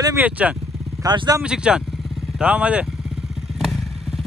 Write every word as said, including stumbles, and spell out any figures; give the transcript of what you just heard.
Öyle mi geçeceksin? Karşıdan mı çıkacaksın? Tamam hadi.